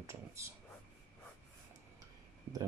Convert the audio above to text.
Newtons. Then